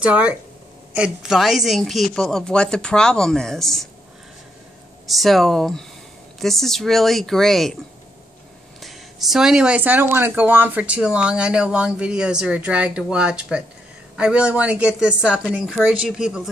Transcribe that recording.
Start advising people of what the problem is. So this is really great. So anyways, I don't want to go on for too long. I know long videos are a drag to watch, but I really want to get this up and encourage you people to